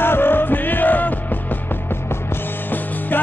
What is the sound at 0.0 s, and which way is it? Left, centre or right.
Music, left.